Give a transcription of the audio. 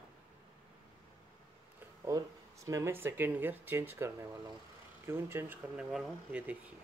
और इसमें मैं second gear change करने वाला हूँ। क्यों चेंज करने वाला हूँ ये देखिए।